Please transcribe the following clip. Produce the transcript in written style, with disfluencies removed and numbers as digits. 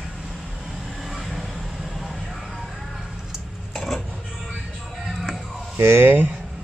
Oke.